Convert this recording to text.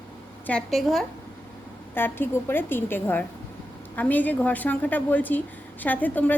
চারটে ঘর, তার ঠিক উপরে তিনটে ঘর। আমি এই যে ঘর সংখ্যাটা বলছি, সাথে তোমরা